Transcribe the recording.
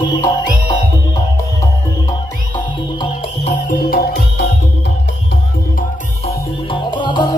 Operator.